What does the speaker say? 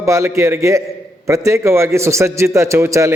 ಬಾಲಕಿಯರಿಗೆ ಪ್ರತ್ಯೇಕವಾಗಿ ಸುಸಜ್ಜಿತ ಶೌಚಾಲಯ.